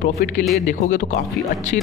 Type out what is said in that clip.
Profit के लिए देखोगे तो काफ़ी अच्छी।